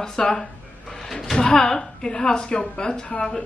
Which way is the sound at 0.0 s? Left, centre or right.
Centre.